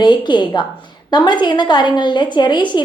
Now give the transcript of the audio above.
Break ചെയ്യുക. നമ്മൾ ചെയ്യുന്ന കാര്യങ്ങളിൽ ചെറിയ